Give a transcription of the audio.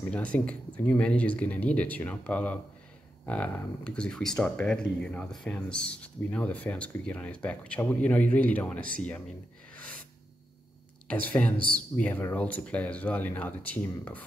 I mean, I think the new manager is going to need it, you know, Paulo, because if we start badly, you know, the fans, we know the fans could get on his back, which I would, you know, you really don't want to see. I mean, as fans, we have a role to play as well in how the team performs.